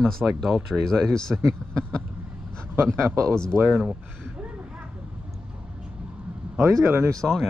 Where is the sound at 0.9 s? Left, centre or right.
Centre.